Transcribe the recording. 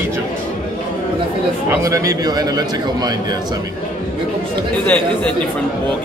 Egypt. I'm going to need your analytical mind here, Sami. It's a different ball.